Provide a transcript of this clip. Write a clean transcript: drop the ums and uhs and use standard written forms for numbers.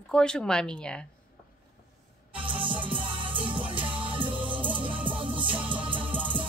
Of course, yung mami niya.